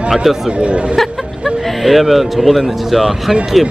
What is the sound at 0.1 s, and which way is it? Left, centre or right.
Speech, centre.